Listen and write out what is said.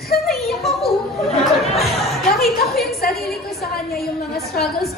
Naiyak ako. Nakita ko yung sarili ko sa kanya, yung mga struggles.